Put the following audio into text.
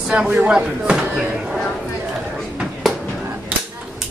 Assemble your weapons.